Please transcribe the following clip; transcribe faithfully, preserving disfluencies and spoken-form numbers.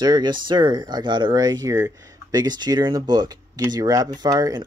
Sir, yes sir, I got it right here. Biggest cheater in the book. Gives you rapid fire and